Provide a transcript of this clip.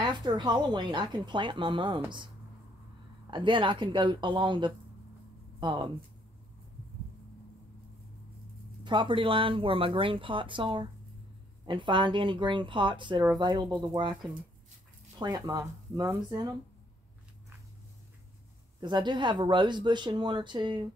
After Halloween, I can plant my mums. And then I can go along the property line where my green pots are and find any green pots that are available to where I can plant my mums in them. Because I do have a rose bush in one or two.